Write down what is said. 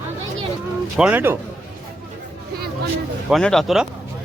Cornetto, Cornetto. আর তোরা?